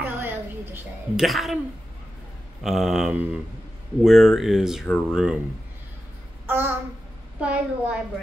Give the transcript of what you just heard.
Got him. Where is her room? By the library.